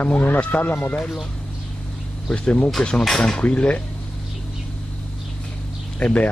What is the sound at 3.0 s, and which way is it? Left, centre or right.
Speech, centre.